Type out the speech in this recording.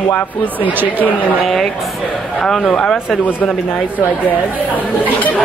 Waffles and chicken and eggs. I don't know. Ara said it was gonna be nice, so I guess.